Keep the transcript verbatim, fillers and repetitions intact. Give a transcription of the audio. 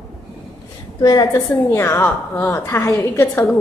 对了，这是鸟，哦，它还有一个称呼。